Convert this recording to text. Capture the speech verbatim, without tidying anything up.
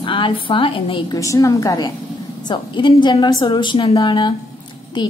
Alpha എന്ന equation നമുക്കറിയാം. So ഇതിന് ജനറൽ സൊല്യൂഷൻ എന്താണ്?